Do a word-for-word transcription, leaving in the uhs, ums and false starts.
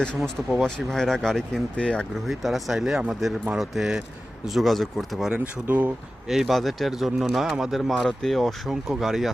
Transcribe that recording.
যে সমস্ত প্রবাসী ভাইরা গাড়ি কিনতে আগ্রহী, তারা চাইলে আমাদের মারুতে যোগাযোগ করতে পারেন। শুধু এই বাজেটের জন্য নয়, আমাদের মারুতি অসংখ্য গাড়ি।